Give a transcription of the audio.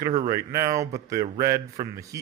At her right now, but the red from the heat.